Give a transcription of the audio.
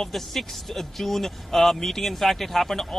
Of the 6th June meeting. In fact, it happened